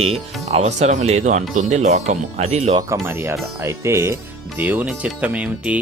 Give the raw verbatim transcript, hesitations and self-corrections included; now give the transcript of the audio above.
అవసరం లేదు అంటుంది లోకము. అది లోక మర్యాద. అయితే దేవుని చిత్తం ఏమిటి?